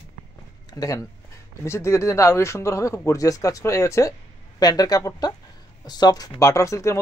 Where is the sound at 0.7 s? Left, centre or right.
Left.